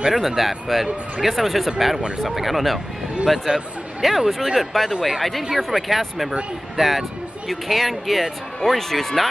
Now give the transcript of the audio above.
Better than that, but I guess that was just a bad one or something. I don't know. But yeah, it was really good. By the way, I did hear from a cast member that you can get orange juice, not